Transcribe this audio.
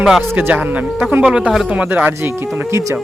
আজকে জাহান্নামী। তখন বলবে তাহলে তোমাদের আরজি কি, তোমরা কি চাও?